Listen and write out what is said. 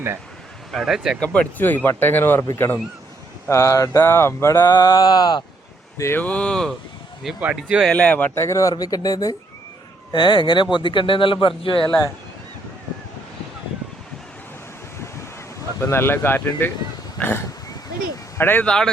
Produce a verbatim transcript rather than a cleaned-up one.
എടാ ചെക്കൻ പഠിച്ചു പോയി പട്ട എങ്ങനെ പറപ്പിക്കണം. ആടാ അമ്പടാ ദേവു, നീ പഠിച്ചു പോയല്ലേ പട്ട എങ്ങനെ പറപ്പിക്കണ്ടേന്ന്? ഏ എങ്ങനെ പൊന്തിക്കണ്ടേന്നെല്ലാം പഠിച്ചു പോയല്ലേ? അപ്പൊ നല്ല കാറ്റുണ്ട്. എടാ ഇതാണ്.